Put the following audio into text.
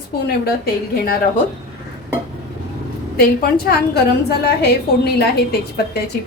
Spoon एवढं तेल घेणार आहोत. तेल पण छान गरम झालं आहे. फोडणीला आहे तेजपत्त्याची.